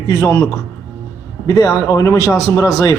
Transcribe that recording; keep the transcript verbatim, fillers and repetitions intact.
yüz onluk. Bir de yani oynama şansım biraz zayıf.